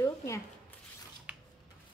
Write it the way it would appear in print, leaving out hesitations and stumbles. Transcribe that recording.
Trước nha.